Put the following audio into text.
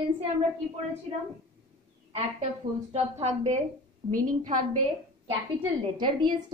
আমরা কি পড়েছিলাম? একটা ফুল স্টপ থাকবে, মিনিং থাকবে, ক্যাপিটাল লেটার দিয়ে।